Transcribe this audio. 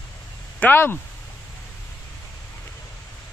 Come.